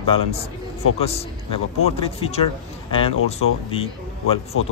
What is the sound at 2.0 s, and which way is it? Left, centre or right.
Speech, centre.